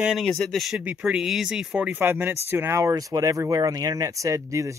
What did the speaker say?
Is that this should be pretty easy. 45 minutes to an hour is what everywhere on the internet said to do this.